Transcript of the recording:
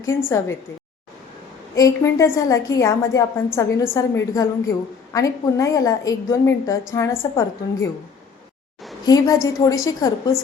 आणखीन चव येते. 1 मिनटं झाला की यामध्ये आपण चवीनुसार मीठ घालून घेऊ आणि पुन्हा याला 1-2 मिनटं छान असं परतून घेऊ. ही भाजी थोडीशी खरपूस.